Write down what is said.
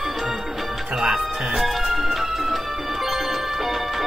To last turn.